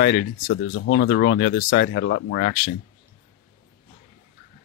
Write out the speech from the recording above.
So there's a whole other row on the other side, had a lot more action.